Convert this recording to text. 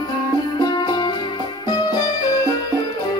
(no speech)